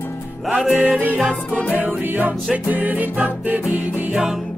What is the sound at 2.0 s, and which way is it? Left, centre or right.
Music, right.